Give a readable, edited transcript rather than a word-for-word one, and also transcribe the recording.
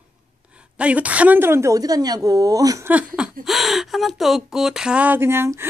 나 이거 다 만들었는데 어디 갔냐고. 하나도 없고 다 그냥.